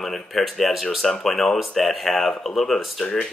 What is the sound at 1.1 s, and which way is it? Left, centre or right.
Speech, centre.